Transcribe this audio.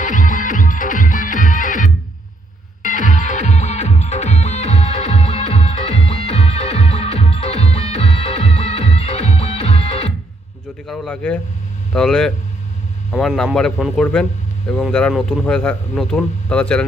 যদি কারো লাগে তাহলে আমার নাম্বারে ফোন করবেন এবং যারা নতুন তারা চ্যানেল।